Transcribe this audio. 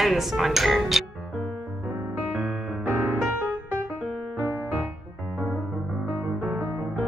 On here.